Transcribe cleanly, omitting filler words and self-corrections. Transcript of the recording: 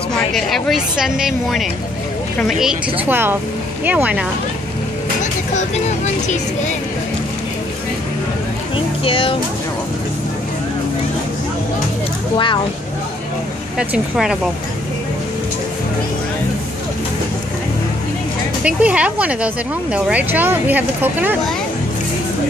Market every Sunday morning from 8 to 12. Yeah, why not? But the coconut one tastes good. Thank you. Wow. That's incredible. I think we have one of those at home though, right, Charlotte? We have the coconut? What?